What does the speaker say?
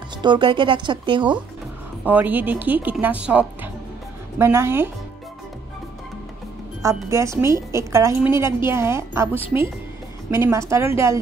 Store करके रख सकते हो। और ये देखिए कितना सॉफ्ट बना है। अब गैस में एक कढ़ाई मैंने रख दिया है। अब उसमें मैंने मस्टर्ड ऑयल डाल।